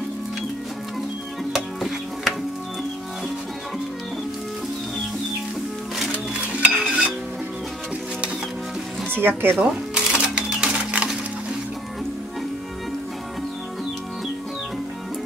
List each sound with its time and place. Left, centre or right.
1.5 s music: centre
6.1 s music: centre
9.4 s speech: right
9.7 s cash register: centre